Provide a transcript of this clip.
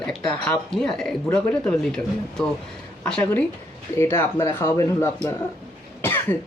একটা হাফ নিয়ে গুঁড়া করে তবে লিটার দেবেন। তো আশা করি এটা আপনারা খাওয়াবেন হলো আপনারা।